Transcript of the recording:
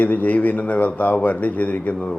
ഇത് ചെയ്യുവിനെന്ന് കർത്താവ് അരുളി ചെയ്തിരിക്കുന്നത്.